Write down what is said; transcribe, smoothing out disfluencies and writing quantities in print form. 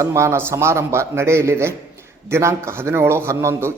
ಸನ್ಮಾನ ಸಮಾರಂಭ ನಡೆಯಲಿದೆ. ದಿನಾಂಕ 17-11.